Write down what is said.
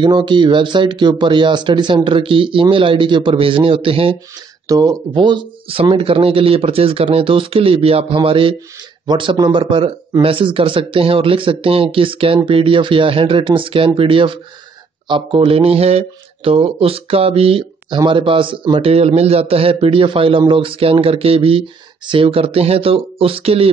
इग्नू की वेबसाइट के ऊपर या स्टडी सेंटर की ईमेल आईडी के ऊपर भेजने होते हैं, तो वो सबमिट करने के लिए परचेज करने हैं, तो उसके लिए भी आप हमारे व्हाट्सएप नंबर पर मैसेज कर सकते हैं और लिख सकते हैं कि स्कैन पीडीएफ या hand written scan PDF आपको लेनी है, तो उसका भी हमारे पास मटेरियल मिल जाता है। पीडीएफ फाइल हम लोग स्कैन करके भी सेव करते हैं, तो उसके लिए।